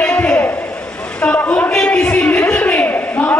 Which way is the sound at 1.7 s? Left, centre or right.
Centre.